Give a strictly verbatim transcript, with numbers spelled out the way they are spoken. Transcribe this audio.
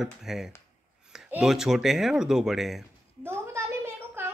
हैं, दो छोटे हैं और दो बड़े हैं। दो पता नहीं मेरे को।